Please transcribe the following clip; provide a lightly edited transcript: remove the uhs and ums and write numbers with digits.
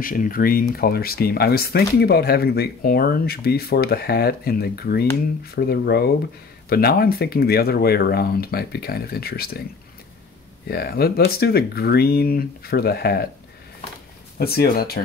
And green color scheme. I was thinking about having the orange be for the hat and the green for the robe, but now I'm thinking the other way around might be kind of interesting. Yeah, let's do the green for the hat. Let's see how that turns.